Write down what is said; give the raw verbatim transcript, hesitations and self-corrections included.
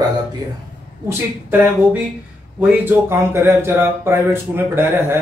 आ जाती है। उसी तरह वो भी वही जो काम कर रहा है बेचारा, प्राइवेट स्कूल में पढ़ा रहा है।